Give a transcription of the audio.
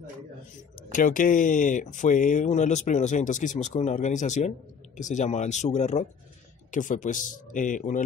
Creo que fue uno de los primeros eventos que hicimos con una organización que se llamaba el Sugra Rock, que fue pues uno de